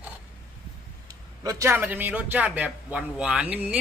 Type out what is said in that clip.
รสชาติมันจะมีรสชาติแบบหวานๆนิ่มๆ